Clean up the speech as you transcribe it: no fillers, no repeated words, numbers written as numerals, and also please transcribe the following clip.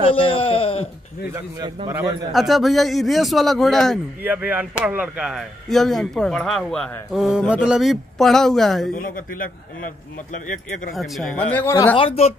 तिलक बराबर से। अच्छा भैया, ये रेस वाला घोड़ा है ना? ये अभी अनपढ़ लड़का है। ये अभी अनपढ़। पढ़ा हुआ है। ओ, मतलब ये पढ़ा हुआ है। दोनों का तिलक मतलब एक एक रंग के मिलेगा। माने हर दो।